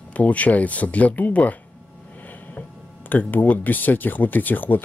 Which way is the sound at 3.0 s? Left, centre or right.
Left.